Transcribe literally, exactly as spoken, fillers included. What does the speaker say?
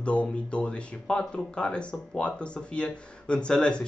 două mii douăzeci și patru care să poată să fie înțelese.